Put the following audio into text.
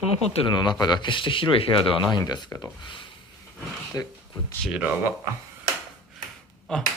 このホテルの中では決して広い部屋ではないんですけど。で、こちらは、あ、